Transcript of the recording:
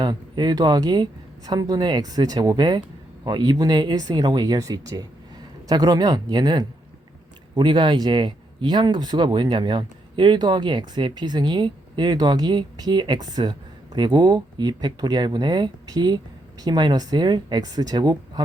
1 더하기 3분의 x제곱에 2분의 1승이라고 얘기할 수 있지. 자, 그러면 얘는 우리가 이제 이항급수가 뭐였냐면 1 더하기 x의 p승이 1 더하기 px 그리고 2 팩토리얼 분의 p, p-1 x제곱.